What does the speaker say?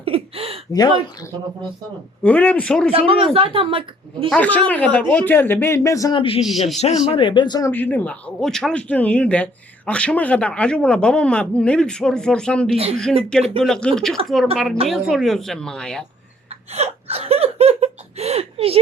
Ya Bak Fotoğrafını atsana. öyle bir soru ya baba soruyorsun ki. zaten bak dişim ağrıyor, Akşama kadar otelde ben sana bir şey diyeceğim. Sen Şiş dişim. var ya, ben sana bir şey diyeyim mi? O çalıştığın yerde akşama kadar acaba babama ne bir soru sorsam diye düşünüp gelip böyle kılçık soruları niye soruyorsun sen bana ya? Bir şey.